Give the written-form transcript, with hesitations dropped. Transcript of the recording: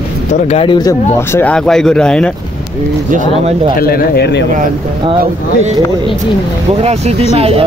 तर गाडीहरू चाहिँ भर्खर आएको आइ गरेर होइन, जस रमाइलो। खेल्दैन हेर्ने हो। पोखरा सिटीमा।